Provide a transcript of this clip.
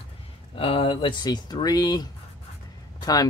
Let's see, 3 times